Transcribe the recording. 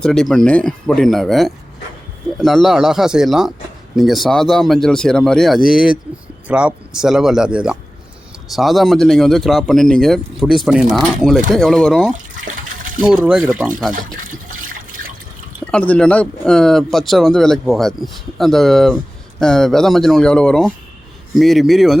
Ready பண்ணி போட்டிங்கன்னாவே நல்லா அழகாக செய்யலாம். நீங்கள் சாதா மஞ்சள் செய்கிற மாதிரி அதே கிராப் செலவு அல்ல, அதே தான். சாதா மஞ்சள் நீங்கள் வந்து கிராப் பண்ணி நீங்கள் ப்ரொடியூஸ் பண்ணிங்கன்னா உங்களுக்கு எவ்வளோ வரும்? 100 ரூபாய்க்கு எடுப்பாங்க காஞ்சிட்டு. அடுத்து இல்லைன்னா பச்சை வந்து விலைக்கு போகாது. அந்த விதை மஞ்சள் உங்களுக்கு எவ்வளோ வரும்? மீறி மீறி வந்து.